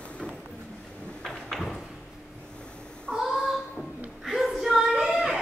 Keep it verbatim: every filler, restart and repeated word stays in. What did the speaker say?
Aa, kız Jale.